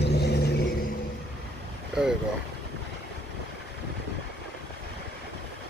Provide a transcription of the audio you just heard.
There you go.